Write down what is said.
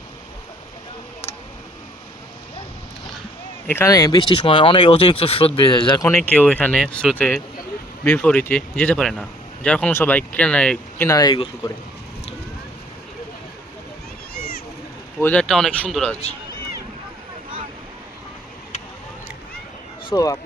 এখানে বৃষ্টির সময় অনেক অতিরিক্ত স্রোত বেড়ে যায়, যার কারণে কেউ এখানে স্রোতের বিপরীতে যেতে পারে না, যার কারণে সবাই কিনারে কিনারে গোসল করে। ওয়েদারটা অনেক সুন্দর আছে। সো।